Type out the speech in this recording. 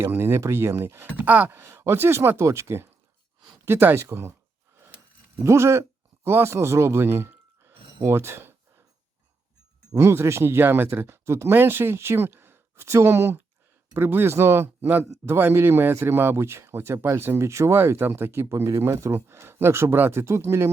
Неприємний. А оці шматочки китайського дуже класно зроблені. От. Внутрішній діаметр тут менший, ніж в цьому. Приблизно на 2 мм, мабуть. Оце пальцем відчуваю, там такі по міліметру. Ну, якщо брати тут міліметр.